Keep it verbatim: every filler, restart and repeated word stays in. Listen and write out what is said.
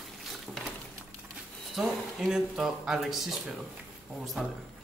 Αυτό είναι το αλεξίσφαιρο, όπως τα έλεγα.